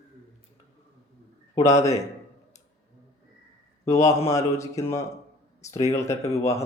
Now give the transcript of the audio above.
കൂടാതെ വിവാഹം ആലോചിക്കുന്ന സ്ത്രീകൾക്കൊക്കെ വിവാഹം.